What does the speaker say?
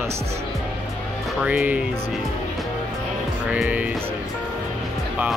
Just crazy, crazy. Wow.